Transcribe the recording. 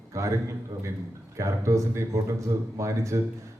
കാര്യങ്ങൾ, I mean, ക്യാരക്ടേഴ്സിന്റെ importance മാനിച്ച്.